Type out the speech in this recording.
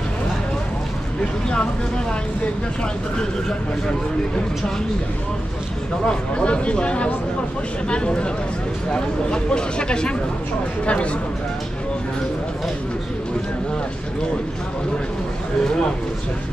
پشتش قشنگ تمیز کن.